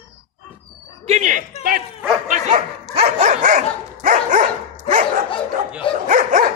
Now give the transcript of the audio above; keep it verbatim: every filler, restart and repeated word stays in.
Kimie, chodź, chodź.